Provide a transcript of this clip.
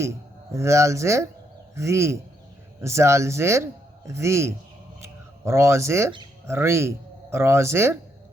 জাল জের জি, জাল জের জি, র জের রি, র জের।